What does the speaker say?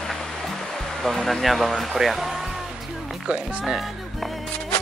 Bangunannya bangunan Korea. 2個円ですね。